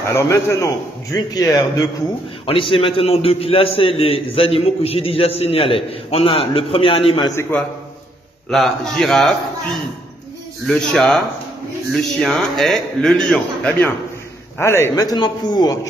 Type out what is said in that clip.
Alors maintenant, d'une pierre deux coups, on essaie maintenant de classer les animaux que j'ai déjà signalés. On a le premier animal, c'est quoi? La girafe, puis le chat, le chien et le lion. Très bien. Allez, maintenant pour